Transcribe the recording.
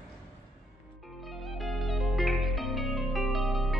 (no speech)